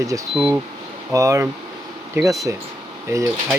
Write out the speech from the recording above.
এই যে স্যুপ, অর্ম, ঠিক আছে, এই যে।